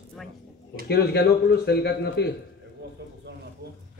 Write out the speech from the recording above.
Ο κύριος Γιαννόπουλος θέλει κάτι να πει. Εγώ αυτό που θέλω να πω.